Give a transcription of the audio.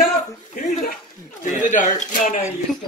Give me the dart. No, you.